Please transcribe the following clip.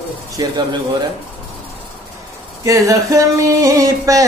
शेर काबिल गौर है कि ज़ख्मी।